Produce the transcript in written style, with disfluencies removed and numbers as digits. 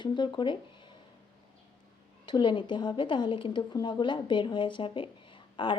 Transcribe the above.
সুন্দর করে তুলে নিতে হবে, তাহলে কিন্তু খুনাগুলা বের হয়ে যাবে। আর